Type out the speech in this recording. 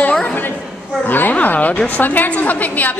You want a hug or something? My parents will come pick me up.